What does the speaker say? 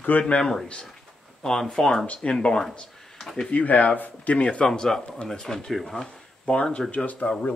Good memories on farms in barns. If you have, give me a thumbs up on this one too, huh? Barns are just a really